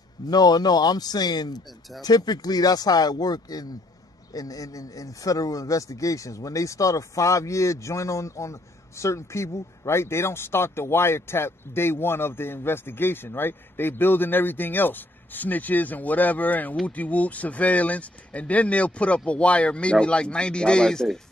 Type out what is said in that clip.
No, I'm saying typically that's how it works in federal investigations. When they start a 5-year joint on certain people, right? They don't start the wiretap day one of the investigation, right? They building everything else, snitches and whatever, and whoopty whoop, surveillance, and then they'll put up a wire maybe like 90 days.